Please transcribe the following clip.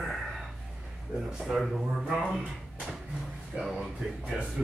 That I'm starting to work on. Kind of want to take you guys through.